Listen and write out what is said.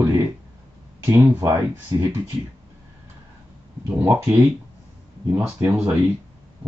Escolher quem vai se repetir. Dou um OK e nós temos aí.